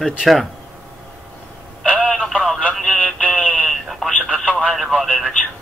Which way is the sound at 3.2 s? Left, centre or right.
Left.